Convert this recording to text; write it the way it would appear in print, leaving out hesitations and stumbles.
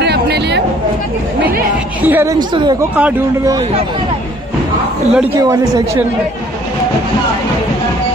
अपने लिए मिले। इयरिंग्स तो देखो कहाँ ढूंढ रहे हैं, लड़के वाले सेक्शन में।